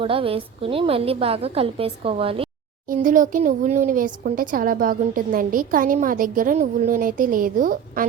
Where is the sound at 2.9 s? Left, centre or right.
Right.